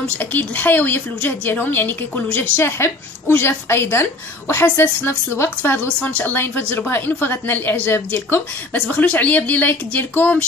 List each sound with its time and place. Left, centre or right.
0.2 s a woman's voice: left
5.9 s a woman's voice: centre
8.7 s a woman's voice: centre